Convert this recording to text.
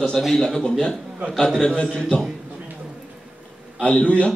Sa vie, il avait combien? 88 ans. Alléluia.